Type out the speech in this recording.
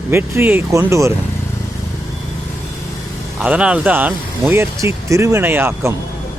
வெற்றியை கொண்டு வரும். அதனால்தான் முயற்சி திருவினையாக்கம்.